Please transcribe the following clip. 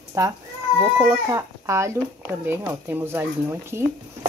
Tá? Vou colocar alho também, ó, temos alhinho aqui.